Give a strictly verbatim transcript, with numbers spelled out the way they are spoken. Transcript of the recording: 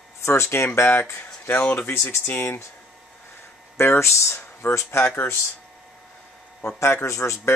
First game back, download a V sixteen, Bears versus Packers, or Packers versus Bears.